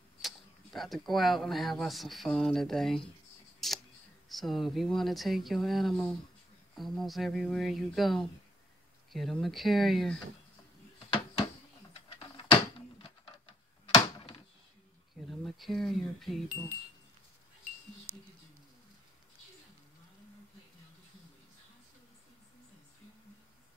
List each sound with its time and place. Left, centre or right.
0.2 s speech: centre
3.6 s camera: centre
4.3 s speech: centre
11.1 s a sound: left
13.9 s a sound: left
15.2 s speech: centre